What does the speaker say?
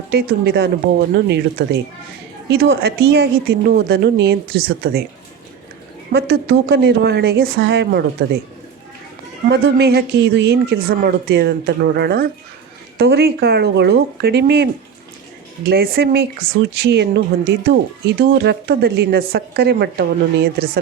ಹೊಟ್ಟೆ ತುಂಬಿದ ಅನುಭವವನ್ನು ನೀಡುತ್ತದೆ. ಇದು ಅತಿಯಾಗಿ ತಿನ್ನುವುದನ್ನು ನಿಯಂತ್ರಿಸುತ್ತದೆ ಮತ್ತು ತೂಕ ನಿರ್ವಹಣೆಗೆ ಸಹಾಯ ಮಾಡುತ್ತದೆ. ಮಧುಮೇಹಕ್ಕೆ ಇದು ಏನು ಕೆಲಸ ಮಾಡುತ್ತೆ ಅಂತ ನೋಡೋಣ. ತೊಗರಿ ಕಾಳುಗಳು ಕಡಿಮೆ ಗ್ಲೈಸೆಮಿಕ್ ಸೂಚಿಯನ್ನು ಹೊಂದಿದ್ದು, ಇದು ರಕ್ತದಲ್ಲಿನ ಸಕ್ಕರೆ ಮಟ್ಟವನ್ನು ನಿಯಂತ್ರಿಸಲು.